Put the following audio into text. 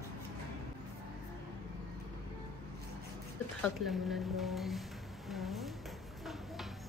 تحط لمنى اللون.